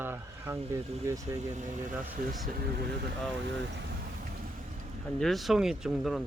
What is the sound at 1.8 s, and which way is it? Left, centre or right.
Speech, centre.